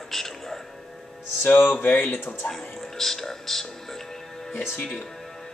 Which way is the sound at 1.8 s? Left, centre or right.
Left.